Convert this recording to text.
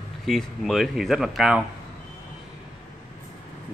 Khi mới thì rất là cao.